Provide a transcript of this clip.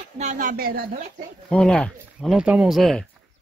Na beirada lá tem. Vamos lá. Vamos lá, tá, Zé.